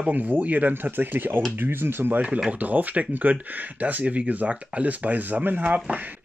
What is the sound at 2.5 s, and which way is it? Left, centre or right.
Speech, right.